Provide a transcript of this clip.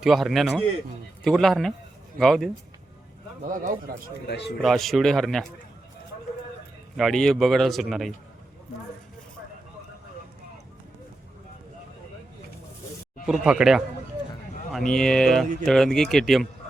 किंवा हरण्या ना, ते कुठला हरण्या गाव ते? राशिवडे हरण्या. गाडी बगडाला सुटणार आहे. पूर फाकड्या आणि तळंदगी KTM.